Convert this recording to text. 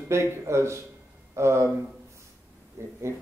Big as